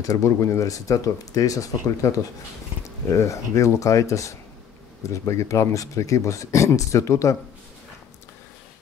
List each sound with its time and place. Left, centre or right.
0.0 s speech: left